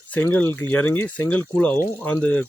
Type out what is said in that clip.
செங்கலுக்கு இறங்கி செங்கல் கூலாகும். அந்த